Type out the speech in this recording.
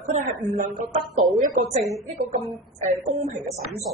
佢哋係唔能夠得到一個咁公平嘅審訊。